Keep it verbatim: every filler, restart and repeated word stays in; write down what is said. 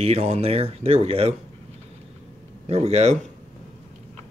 On there. There we go. There we go.